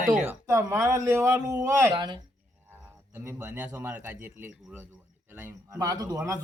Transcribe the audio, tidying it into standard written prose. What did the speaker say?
તમારે લેવાનું હોય. તાણે. તમે બન્યા છો મારા કાજે એટલે ઉભરો જોવા દે. પેલા મારે તો દોના.